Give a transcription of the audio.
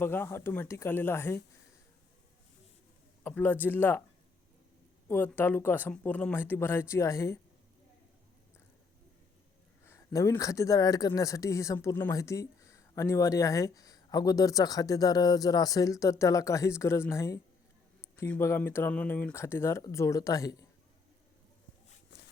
बघा, ऑटोमॅटिक आलेला आहे. आपला जिल्हा व तालुका संपूर्ण माहिती भरायची आहे. नवीन खातेदार ॲड करण्यासाठी ही संपूर्ण माहिती अनिवार्य आहे. अगोदरचा खातेदार जर असेल तर त्याला काहीच गरज नाही. ही बघा मित्रांनो, नवीन खातेदार जोडत आहे.